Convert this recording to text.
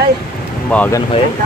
Bò gân Huế.